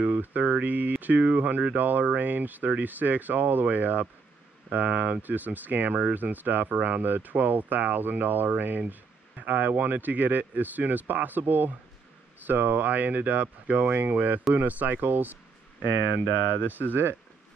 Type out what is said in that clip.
$3,200 range, 36 all the way up to some scammers and stuff around the $12,000 range. I wanted to get it as soon as possible, so I ended up going with Luna Cycles, and this is it.